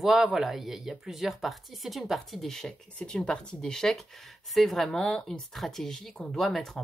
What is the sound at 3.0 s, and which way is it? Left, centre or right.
Speech, centre.